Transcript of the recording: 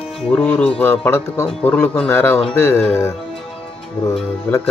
ஒரு ஒரு படத்துக்கும் பொருளுக்கும் நேராக வந்து ஒரு விளக்க.